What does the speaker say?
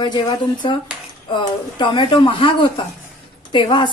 जेव्हा तुमचं टोमॅटो महाग होतात तेव्हा.